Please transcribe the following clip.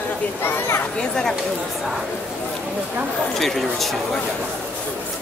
这一吃就是70多块钱了。